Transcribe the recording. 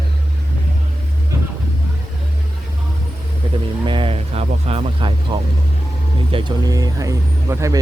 ก็จะมีแม่ค้าพ่อค้ามาขายของ เนื่องจากช่วงนี้ให้งดให้บริ